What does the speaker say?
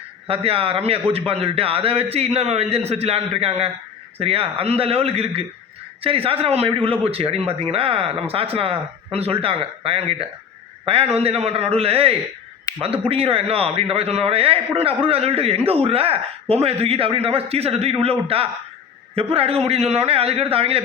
சத்யா ரம்யா கோச்சிப்பான்னு சொல்லிட்டு அதை வச்சு இன்னும் வெஞ்சன்ஸ் வச்சு விளாண்டுருக்காங்க. சரியா? அந்த லெவலுக்கு இருக்குது. சரி, சாச்சனா பொம்மை எப்படி உள்ளே போச்சு அப்படின்னு பார்த்தீங்கன்னா, நம்ம சாச்சனா வந்து சொல்லிட்டாங்க ரயான் கிட்ட. ரயான் வந்து என்ன பண்ணுறான் நடுவில், ஏய் வந்து பிடிங்கிருவேன் என்ன அப்படின்ற மாதிரி சொன்ன உடனே, ஏய் புடுங்கடா புடுங்கடா சொல்லிட்டு எங்கே விட்ற பொம்மையை தூக்கிட்டு அப்படின்ற மாதிரி டீஷர்ட்டை தூக்கிட்டு உள்ளே விட்டா எப்படி அடுக்க முடியும்னு சொன்னோடனே அதுக்கடுத்து அவங்களே.